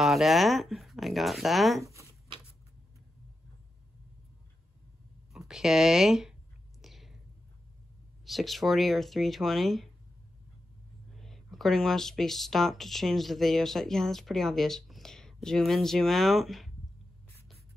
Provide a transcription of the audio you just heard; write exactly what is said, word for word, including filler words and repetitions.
Got it. I got that. Okay. six forty or three twenty. Recording must be stopped to change the video set. Yeah, that's pretty obvious. Zoom in, zoom out.